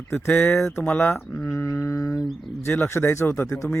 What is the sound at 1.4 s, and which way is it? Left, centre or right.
Speech, left.